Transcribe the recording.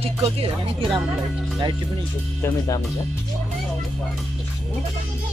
ठिक्क के हेर्ने के राम्रो लाइट, लाइट पनि एकदमै दामी छ।